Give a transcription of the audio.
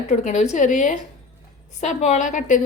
ഇട്ട് കൊടുക്കേണ്ടത്. ഒരു ചെറിയ സബോള കട്ട് ചെയ്ത്.